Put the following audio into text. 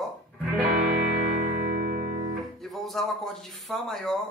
E vou usar o acorde de Fá maior.